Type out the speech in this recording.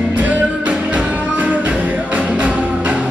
Get me out of the.